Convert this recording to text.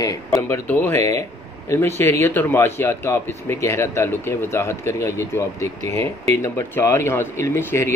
हैं। नंबर 2 है, इल्म शहरियत और माशियात का आपस में गहरा ताल्लुक है, वजाहत करें। आइए जो आप देखते हैं। पेज नंबर 4, यहाँ इल्म शहरियत।